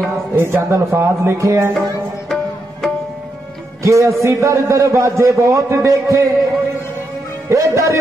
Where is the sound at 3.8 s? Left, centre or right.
Right.